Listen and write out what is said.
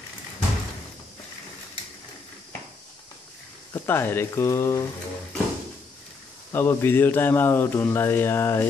कता हेरेको? अब video time out हुन लाग्यो यहाँ है।